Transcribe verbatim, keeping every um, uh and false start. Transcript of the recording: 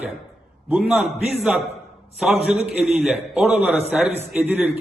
Bunlar bizzat savcılık eliyle oralara servis edilirken.